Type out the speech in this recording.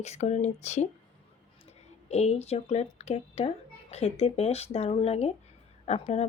Mix করে নিচ্ছি। এই চকলেট কেকটা খেতে বেশ দারুণ লাগে। আপনারা।